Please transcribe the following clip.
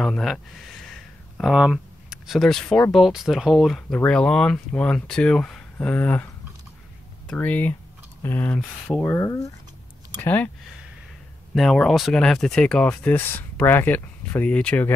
That. So there's four bolts that hold the rail on. 1, 2, 3, and 4. Okay. Now we're also going to have to take off this bracket for the HOGAG.